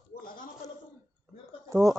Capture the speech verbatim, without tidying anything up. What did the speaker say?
तो।